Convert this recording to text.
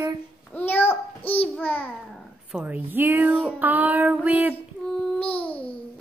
No evil. For you are with me.